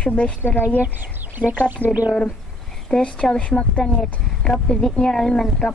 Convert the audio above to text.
Şu 5 lirayı zekat veriyorum. Ders çalışmakta niyet. Rabbi zidni ilmen.